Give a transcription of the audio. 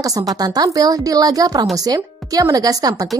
Kesempatan tampil di laga pramusim, Kia menegaskan penting.